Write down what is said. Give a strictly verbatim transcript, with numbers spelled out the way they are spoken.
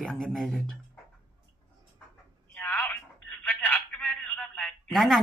Angemeldet. Ja, und wird er abgemeldet oder bleibt der? Nein, nein.